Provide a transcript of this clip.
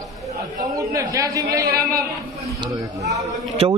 14 ને 86 લઈ રામા. 14.